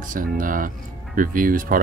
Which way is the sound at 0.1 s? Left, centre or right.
Right.